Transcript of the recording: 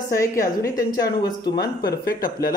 असं आहे की अजूनही त्यांचे अणुवस्तुमान परफेक्ट आपल्याला.